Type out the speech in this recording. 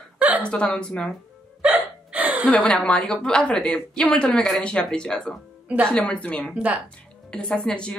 A fost tot anunțul meu. Nu, pe bune acum, adică, frate, e multă lume care ne și apreciază. Da. Și le mulțumim. Da. Lăsați energiile.